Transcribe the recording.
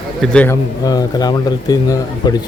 ഇദ്ദേഹം കലാമണ്ഡലത്തിൽ നിന്ന് പഠിച്ചു.